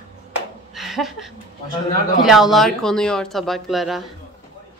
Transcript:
Pilavlar konuyor tabaklara.